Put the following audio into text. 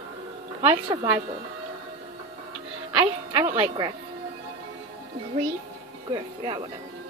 I like survival. I don't like Griff. Grief? Griff, yeah, whatever.